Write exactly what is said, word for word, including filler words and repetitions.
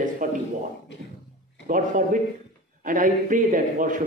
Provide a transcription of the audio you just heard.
For the war. God forbid, and I pray that war should.